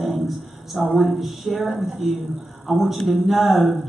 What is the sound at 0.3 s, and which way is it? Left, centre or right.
Speech, centre.